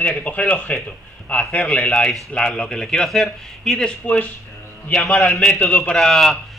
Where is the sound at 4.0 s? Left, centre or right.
Left.